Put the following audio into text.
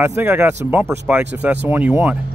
I think I got some bumper spikes if that's the one you want.